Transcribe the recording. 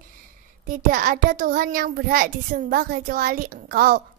Tidak ada Tuhan yang berhak disembah kecuali Engkau.